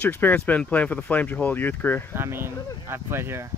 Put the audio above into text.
What's your experience been playing for the Flames your whole youth career? I mean, I've played here.